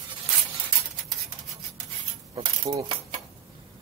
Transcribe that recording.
Od pół.